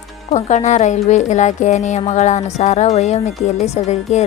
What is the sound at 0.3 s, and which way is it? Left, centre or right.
A woman's voice, centre.